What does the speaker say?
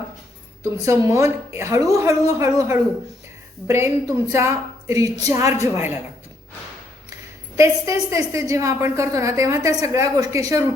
तुमचं मन हळूहळू हळूहळू ब्रेन तुमचा रिचार्ज व्हायला लागतो. तेच तेच तेच तेच जेव्हा आपण करतो ना, तेव्हा त्या सगळ्या गोष्टी अशा.